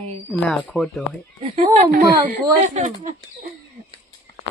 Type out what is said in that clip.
ના, ખોટો હે. ઓ માં ગોડ.